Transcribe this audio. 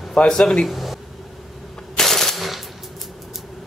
570.